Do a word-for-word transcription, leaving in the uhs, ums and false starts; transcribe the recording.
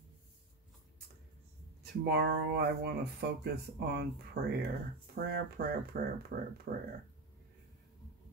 Tomorrow I want to focus on prayer. Prayer, prayer, prayer, prayer, prayer.